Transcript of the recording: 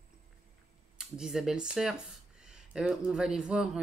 d'Isabelle Cerf. On va aller voir.